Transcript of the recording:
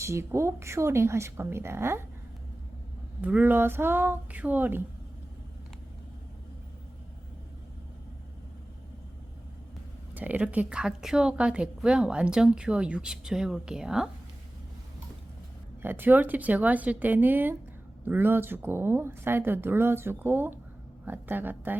쥐고 curing 하실 겁니다. 눌러서 curing. 자, 이렇게 각 cure가 됐고요. 완전 cure 60초 해볼게요. 자, dual tip 제거하실 때는 눌러주고 사이드 눌러주고 왔다 갔다.